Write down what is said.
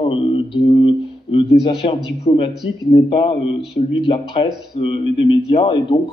des affaires diplomatiques n'est pas celui de la presse et des médias, et donc.